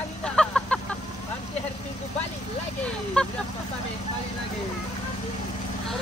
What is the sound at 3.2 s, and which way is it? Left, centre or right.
Speech, centre.